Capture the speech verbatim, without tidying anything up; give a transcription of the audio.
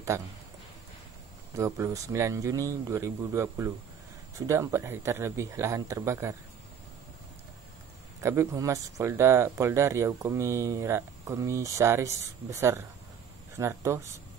Petang dua puluh sembilan Juni dua ribu dua puluh, sudah empat hektar lebih lahan terbakar. Kabid Humas Polda, Polda Riau Komira, Komisaris Besar Sunarto.